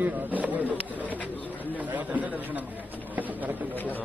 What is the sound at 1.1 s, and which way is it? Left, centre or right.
Bird, left.